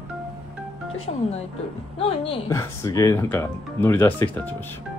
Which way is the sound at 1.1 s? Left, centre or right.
Left.